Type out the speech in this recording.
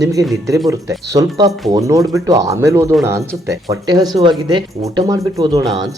ನಿಮಗೆ ನಿದ್ರೆ ಬರುತ್ತೆ. ಸ್ವಲ್ಪ ಫೋನ್ ನೋಡ್ಬಿಟ್ಟು ಆಮೇಲೆ ಓದೋಣ ಅನ್ಸುತ್ತೆ. ಹೊಟ್ಟೆ ಹಸುವಾಗಿದೆ, ಊಟ ಮಾಡ್ಬಿಟ್ಟು ಓದೋಣ ಅನ್ಸುತ್ತೆ.